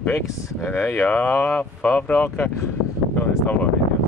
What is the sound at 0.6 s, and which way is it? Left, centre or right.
Speech, left.